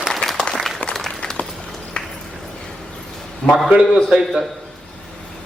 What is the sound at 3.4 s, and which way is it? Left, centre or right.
Speech, centre.